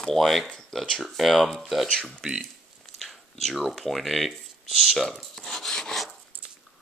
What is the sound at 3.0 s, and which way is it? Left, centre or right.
Speech, centre.